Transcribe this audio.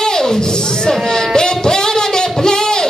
They better they place.